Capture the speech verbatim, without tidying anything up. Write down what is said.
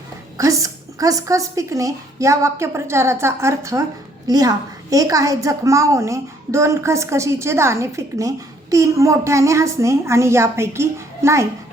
खस खसखस पिकणे या वाक्प्रचाराचा अर्थ लिहा. एक आहे जखमा होणे, दोन खसखशीचे दाणे पिकणे, तीन मोठ्याने हसणे आणि यापैकी नाही.